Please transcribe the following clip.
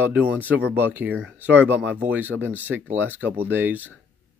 Y'all doing? Silverbuck here. Sorry about my voice. I've been sick the last couple of days.